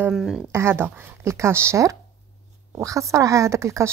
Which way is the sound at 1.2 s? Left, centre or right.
Right.